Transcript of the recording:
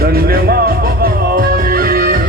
ધન્ય મા ભવાની.